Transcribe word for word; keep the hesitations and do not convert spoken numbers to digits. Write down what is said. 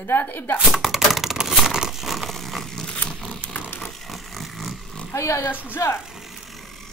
ابدأ. هيا يا شجاع.